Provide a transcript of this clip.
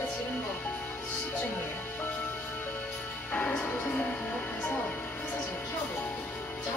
지른 거 수습 중이에요. 그래서 도사님은 동업해서 회사 잘 키워보고.